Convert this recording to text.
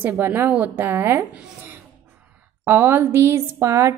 से बना होता है। All these part.